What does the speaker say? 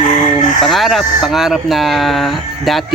Yung pangarap na dati.